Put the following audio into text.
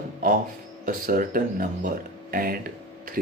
Of a certain number and 3.